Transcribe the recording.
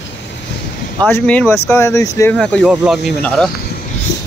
आज main bus का है तो इसलिए मैं कोई और ब्लॉग नहीं बना रहा।